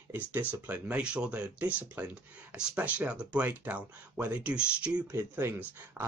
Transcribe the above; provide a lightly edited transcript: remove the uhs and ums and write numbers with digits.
is discipline. Make sure they're disciplined, especially at the breakdown where they do stupid things.